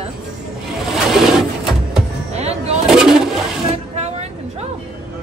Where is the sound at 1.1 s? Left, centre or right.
Centre.